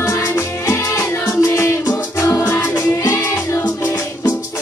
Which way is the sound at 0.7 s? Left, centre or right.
Left.